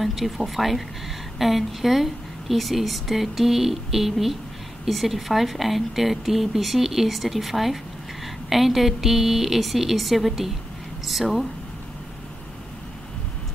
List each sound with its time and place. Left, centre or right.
0.0 s a woman's voice: centre